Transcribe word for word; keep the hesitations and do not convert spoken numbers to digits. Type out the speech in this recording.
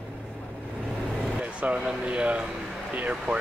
Okay, so I'm in the, um, the airport.